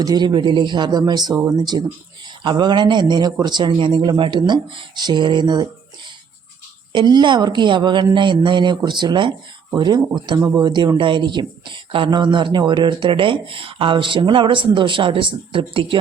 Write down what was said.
പുതിയൊരു വീഡിയോയിലേക്ക് ഹാർദവമായി സ്വാഗതം ചെയ്യുന്നു. അവഗണന എന്നതിനെക്കുറിച്ചാണ് ഞാൻ നിങ്ങളുമായിട്ടിന്ന് ഷെയർ ചെയ്യുന്നത്. എല്ലാവർക്കും ഈ അവഗണന എന്നതിനെക്കുറിച്ചുള്ള ഒരു ഉത്തമ ബോധ്യം ഉണ്ടായിരിക്കും. കാരണമെന്ന് പറഞ്ഞാൽ ഓരോരുത്തരുടെ ആവശ്യങ്ങൾ, അവരുടെ സന്തോഷം, അവരുടെ തൃപ്തിക്കും.